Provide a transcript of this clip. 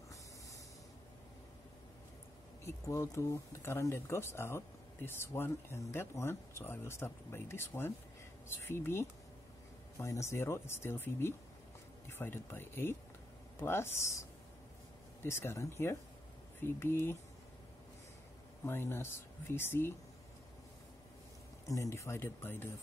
Equal to the current that goes out, this one and that one. So I will start by this one. It's VB minus 0, it's still VB, divided by 8, plus this current here, VB minus VC, and then divided by the